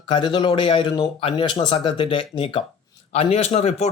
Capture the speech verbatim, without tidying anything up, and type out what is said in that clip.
കരുതലോടെയായിരുന്നു അന്വേഷണ സംഘത്തിന്റെ നീക്കം. അന്വേഷണ റിപ്പോർട്ട്.